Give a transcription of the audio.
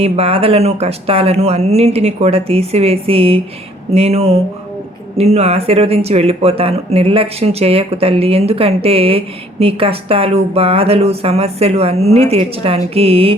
నీ బాధలను, కష్టాలను అన్నింటినీ కూడా తీసివేసి నేను నిన్ను ఆశీర్వదించి వెళ్ళిపోతాను. నిర్లక్ష్యం చేయకు తల్లి. ఎందుకంటే నీ కష్టాలు, బాధలు, సమస్యలు అన్నీ తీర్చడానికి.